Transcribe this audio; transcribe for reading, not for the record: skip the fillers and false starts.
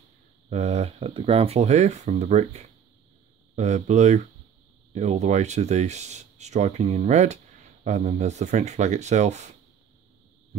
At the ground floor here, from the brick blue all the way to the striping in red, and then there's the French flag itself.